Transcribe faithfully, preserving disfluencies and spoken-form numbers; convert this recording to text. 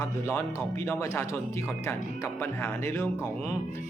ความเดือดร้อนของพี่น้องประชาชนที่ขอนแก่นกับปัญหาในเรื่องของ